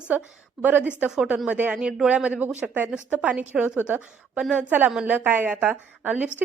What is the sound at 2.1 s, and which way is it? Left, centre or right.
A woman's voice, right.